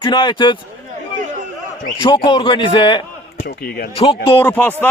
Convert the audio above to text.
United çok organize, Çok iyi geldi. Çok doğru paslar.